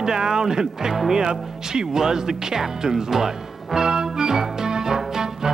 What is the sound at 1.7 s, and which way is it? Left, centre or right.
Music, right.